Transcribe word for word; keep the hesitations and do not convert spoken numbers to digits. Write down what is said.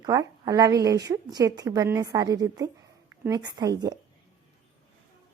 એકવાર હલાવી લઈશું, જેથી બંને સારી રીતે મિક્સ થઈ જાય.